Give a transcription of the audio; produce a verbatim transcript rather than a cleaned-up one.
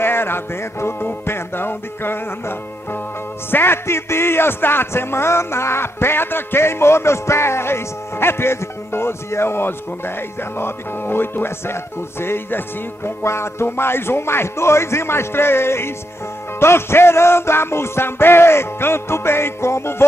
Era dentro do pendão de cana. Sete dias da semana, a pedra queimou meus pés. É treze com doze, é onze com dez, é nove com oito, é sete com seis, é cinco com quatro, mais um, mais dois e mais três. Tô cheirando a muçambê, canto bem como vou.